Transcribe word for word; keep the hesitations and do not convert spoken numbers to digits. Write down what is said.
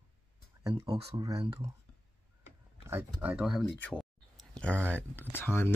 And also Randall. I, I don't have any chalk. Alright, the time